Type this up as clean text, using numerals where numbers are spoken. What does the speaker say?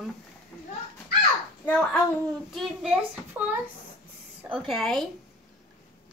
Now I'll do this first, okay?